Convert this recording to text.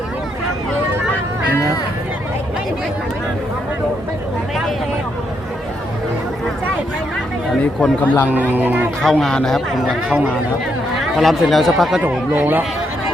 นี่นะ อันนี้คนกำลังเข้างานนะครับคนกำลังเข้างานนะครับพอรำเสร็จแล้วสักพักก็จะโหมโรงแล้ว